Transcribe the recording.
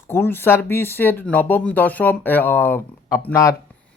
School সার্ভিসের নবম, দশম, আপনার।